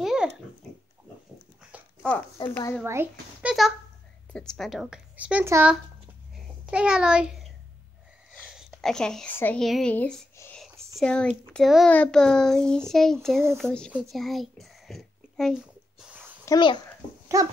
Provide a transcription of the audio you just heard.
Yeah. Oh, and by the way, Spencer. That's my dog. Spencer, say hello. Okay, so here he is. So adorable. He's so adorable, Spencer. Hey. Hey. Come here. Come.